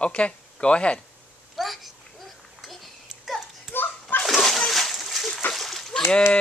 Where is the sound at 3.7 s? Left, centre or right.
Left.